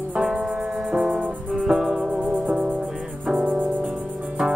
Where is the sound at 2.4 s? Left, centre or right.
Right.